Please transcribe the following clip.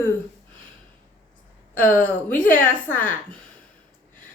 วิทยาศาสตร์